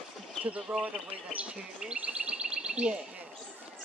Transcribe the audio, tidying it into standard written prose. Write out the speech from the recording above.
To the right of where that chair is. Yeah. Yeah.